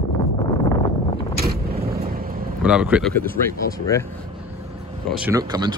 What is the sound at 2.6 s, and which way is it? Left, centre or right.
Speech, centre.